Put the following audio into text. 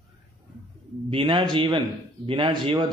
बिना जीवन, बिना जीव।